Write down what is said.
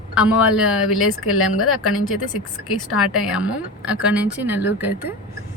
అమ్మ వాళ్ళ విలేజ్కి వెళ్ళాము కదా, అక్కడ నుంచి అయితే 6కి స్టార్ట్ అయ్యాము. అక్కడ నుంచి నెల్లూరుకి అయితే.